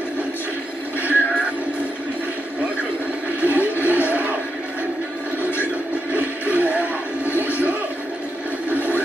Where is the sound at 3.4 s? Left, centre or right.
Right.